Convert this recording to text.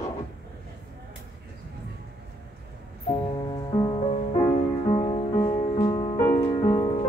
(no speech)